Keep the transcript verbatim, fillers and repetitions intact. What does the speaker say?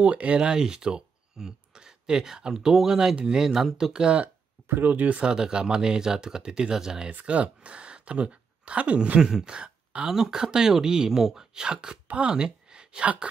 偉い人。うん。で、あの動画内でね、なんとかプロデューサーだかマネージャーとかって出たじゃないですか。多分、多分、あの方よりもうひゃくパーセントね、ひゃく